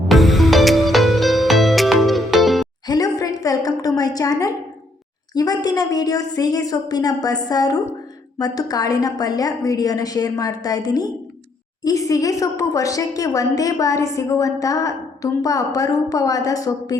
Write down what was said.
Hello friends, welcome to my channel. ಇವತ್ತಿನ video ಸೀಗೆ ಸೊಪ್ಪಿನ ಬಸ್ಸಾರು ಮತ್ತು ಕಾಳಿನ ಪಲ್ಯ ವಿಡಿಯೋನ ಶೇರ್ ಮಾಡ್ತಾ ಇದ್ದೀನಿ. ಈ ಸೀಗೆ ಸೊಪ್ಪು ವರ್ಷಕ್ಕೆ ಒಂದೇ ಬಾರಿ ಸಿಗುವಂತಹ ತುಂಬ ಅಪರೂಪವಾದ ಸೊಪ್ಪು.